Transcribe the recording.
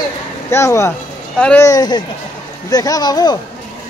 क्या हुआ? अरे देखा बाबू।